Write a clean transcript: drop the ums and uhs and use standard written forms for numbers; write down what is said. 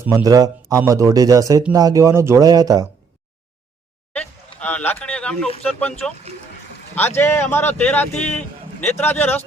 મંદ્રા, આમદ ઓડેજા સહિતના આગેવાનો જોડાયા હતા. લાખણીયા ગામનો ઉપસરપંચ છું. આજે અમારો તેરાથી નેત્રા જે રસ્તો.